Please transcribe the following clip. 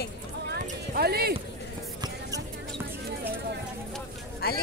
Ali! Ali!